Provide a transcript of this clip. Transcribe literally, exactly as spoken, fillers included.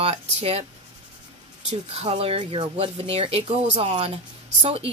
Tip to color your wood veneer. It goes on so easy.